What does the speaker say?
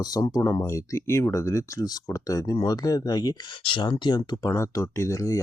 ಸಂಪೂರ್ಣ ಮಾಹಿತಿ ಈ ವಿಡಿಯೋದಲ್ಲಿ ತಿಳಿಸ್ಕೊಡ್ತಾ ಇದ್ದೀನಿ. ಮೊದಲನೇದಾಗಿ ಶಾಂತಿ ಅಂತೂ ಪಣ ತೊಟ್ಟಿದ್ದಾರೆ.